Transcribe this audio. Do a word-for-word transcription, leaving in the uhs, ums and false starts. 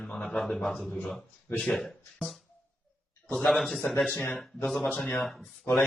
Ma naprawdę bardzo dużo wyświetleń. Pozdrawiam Cię serdecznie, do zobaczenia w kolejnym.